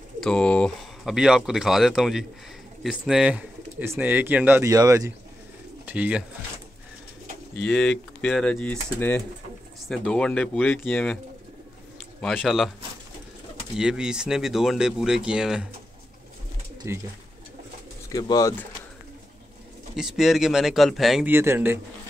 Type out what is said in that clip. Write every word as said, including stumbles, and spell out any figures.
तो अभी आपको दिखा देता हूँ जी। इसने इसने एक ही अंडा दिया हुआ है जी, ठीक है। ये एक पेयर है जी, इसने इसने दो अंडे पूरे किए हुए माशाल्लाह। ये भी, इसने भी दो अंडे पूरे किए हुए, ठीक है। उसके बाद इस पेयर के मैंने कल फेंक दिए थे अंडे।